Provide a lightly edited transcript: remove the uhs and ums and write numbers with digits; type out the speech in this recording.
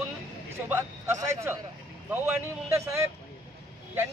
सोबत असायचं. भाऊ आणि मुंडे साहेब यांनी.